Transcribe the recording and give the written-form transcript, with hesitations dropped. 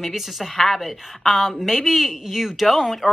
Maybe it's just a habit. Maybe you don't, or